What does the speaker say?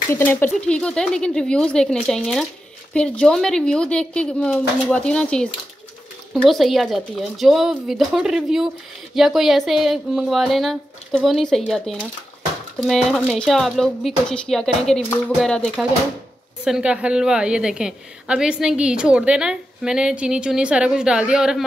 कितने पर ठीक होता है, लेकिन रिव्यूज़ देखने चाहिए ना। फिर जो मैं रिव्यू देख के मंगवाती हूँ ना चीज़, वो सही आ जाती है। जो विदाउट रिव्यू या कोई ऐसे मंगवा लेना तो वो नहीं सही आती है ना। तो मैं हमेशा, आप लोग भी कोशिश किया करें कि रिव्यू वगैरह देखा करें। बेसन का हलवा ये देखें, अभी इसने घी छोड़ देना है। मैंने चीनी चूनी सारा कुछ डाल दिया और हम।